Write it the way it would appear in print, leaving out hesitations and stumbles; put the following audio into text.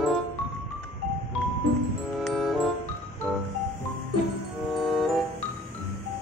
(no speech)